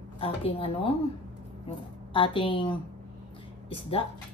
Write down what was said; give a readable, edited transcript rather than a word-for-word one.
Aking ano, yung ating isda.